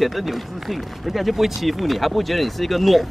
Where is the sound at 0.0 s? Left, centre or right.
Centre.